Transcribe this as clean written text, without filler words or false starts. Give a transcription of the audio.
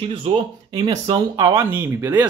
Utilizou em menção ao anime, beleza?